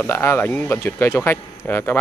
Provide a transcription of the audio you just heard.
Đã đánh vận chuyển cây cho khách. Các bác.